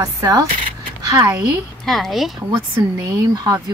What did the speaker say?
Herself. Hi. Hi. What's your name? How have you